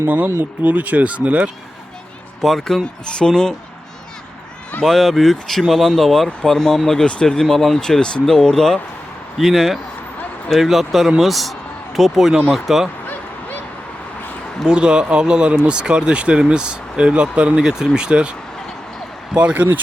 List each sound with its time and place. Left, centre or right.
0.6 s speech: right
2.4 s speech: centre
2.8 s speech: centre
4.8 s speech: centre
7.0 s speech: centre
9.4 s speech: centre
14.7 s speech: centre